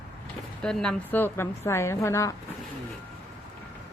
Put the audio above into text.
ต้นนำโชคนำไซนะพ่อเนาะ